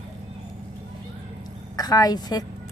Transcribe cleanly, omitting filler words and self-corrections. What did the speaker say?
खाई से।